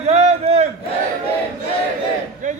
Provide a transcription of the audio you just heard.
Jai Bhim.